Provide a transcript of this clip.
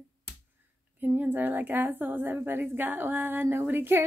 Opinions are like assholes. Everybody's got one. Nobody cares.